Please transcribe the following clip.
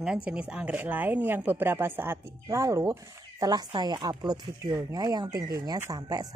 Dengan jenis anggrek lain yang beberapa saat lalu telah saya upload videonya yang tingginya sampai